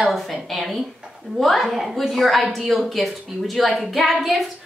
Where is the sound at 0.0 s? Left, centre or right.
Centre.